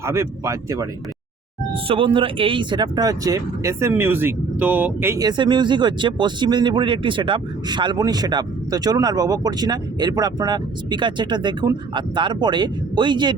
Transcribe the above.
বাজতে পারে। সো বন্ধুরা, এই সেট আপটা হচ্ছে SM music. তো এই SM music হচ্ছে পশ্চিম মেদিনীপুরের একটি সেট আপ, শালবনির সেট আপ। তো চলুন আর বকবক করছি না, এরপর আপনারা স্পিকার চেকটা দেখুন, আর তারপরে ওই যে